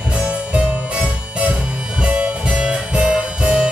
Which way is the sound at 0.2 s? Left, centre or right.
Right.